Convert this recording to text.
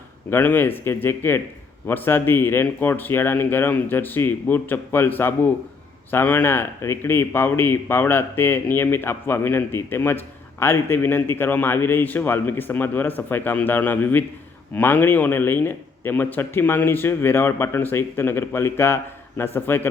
ગણવેશ કે જેકેટ, વરસાદી રેનકોટ, શિયાળાની ગરમ જર્સી, બૂટ, ચપ્પલ, સાબુ, સાવરણા, રેકડી, પાવડી, પાવડા તે નિયમિત આપવા વિનંતી. તેમજ આ રીતે વિનંતી કરવામાં આવી રહી છે વાલ્મીકી સમાજ દ્વારા સફાઈ કામદારોના વિવિધ માંગણીઓને લઈને. તેમજ છઠ્ઠી માંગણી છે વેરાવળ પાટણ સંયુક્ત નગરપાલિકાના સફાઈ.